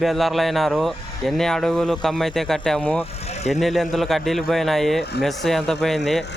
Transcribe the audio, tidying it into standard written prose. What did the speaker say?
బేల్దారులు అయినారు, ఎన్ని అడుగులు కమ్మైతే కట్టాము, ఎన్ని లెంతులు కడ్డీలు పోయినాయి, మెస్ ఎంత పోయింది.